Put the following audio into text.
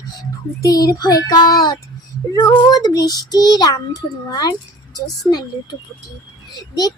ভূতের ভয় কাত, রোদ বৃষ্টি রামধনু আর জ্যোৎস্না লুটোপুটি।